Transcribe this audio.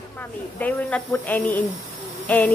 Mommy, they will not put any in any.